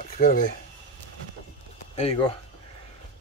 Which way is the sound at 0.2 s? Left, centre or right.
Left.